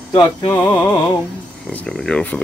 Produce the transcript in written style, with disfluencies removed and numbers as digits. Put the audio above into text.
.com. I was gonna go for the